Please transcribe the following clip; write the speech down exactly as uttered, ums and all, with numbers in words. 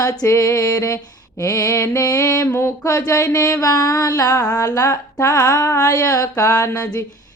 છે રે. એને મુખ જઈને વાલા થાય કાનજી.